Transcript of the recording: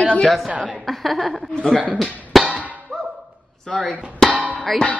Just kidding. Okay. Sorry. Are you?